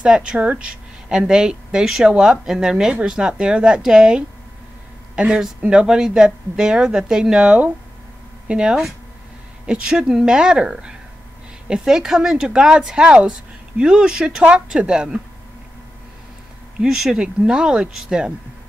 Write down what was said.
That church and they show up and their neighbor's not there that day and there's nobody that there that they know, you know, it shouldn't matter. If they come into God's house, you should talk to them. You should acknowledge them.